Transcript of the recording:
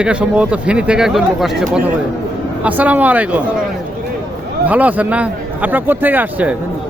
থেকে সম্ভবত ফেনী থেকে একজন লোক আসছে, কথা বলে। আসসালামু আলাইকুম, ভালো আছেন না? আপনারা কোত্থেকে আসছেন?